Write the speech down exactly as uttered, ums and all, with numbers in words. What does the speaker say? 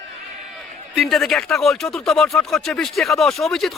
তিনটে থেকে একটা গোল। চতুর্থ বল শট করছে বৃষ্টি একাদশ অভিজিৎ।